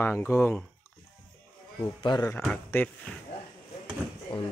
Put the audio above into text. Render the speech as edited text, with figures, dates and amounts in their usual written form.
Manggung Uber aktif.